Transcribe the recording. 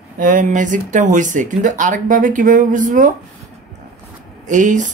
ম্যাজিকটা হয়েছে। কিন্তু আরেকভাবে কিভাবে বুঝবো? এই।